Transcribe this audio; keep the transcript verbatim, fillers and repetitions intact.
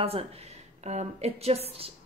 Doesn't. Um, it just...